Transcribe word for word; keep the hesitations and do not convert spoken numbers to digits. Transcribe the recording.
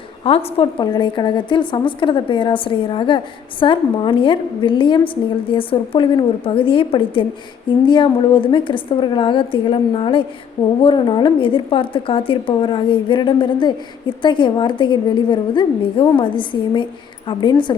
Oxford பல்கலைக்கழகத்தில் சமஸ்கிருத பேராசிரியராக சர் மானியர் வில்லியம்ஸ் நிகழ்த்திய சொற்பொழிவின் ஒரு பகுதியை படித்தேன். இந்தியா முழுவதுமே கிறிஸ்தவர்களாக திகழும் நாளை ஒவ்வொரு நாளும் எதிர்பார்த்து காத்திருப்பவராகிய இவரிடமிருந்து இத்தகைய வார்த்தைகள் வெளிவருவது மிகவும் அதிசயமே அப்படின்னு சொல்லி.